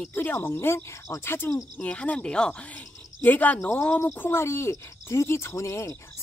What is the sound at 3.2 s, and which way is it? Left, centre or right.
Speech, left.